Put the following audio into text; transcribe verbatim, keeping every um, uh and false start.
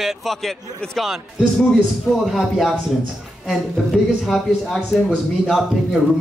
Fuck it, it's gone. This movie is full of happy accidents, and the biggest, happiest accident was me not picking a room.